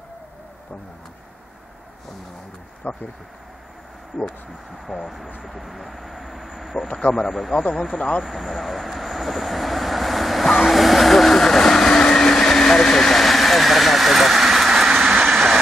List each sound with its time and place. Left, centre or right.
2.8 s speech: left
5.4 s speech: centre
7.1 s speech: centre
7.3 s speech: centre
8.2 s vehicle: centre
15.2 s train: centre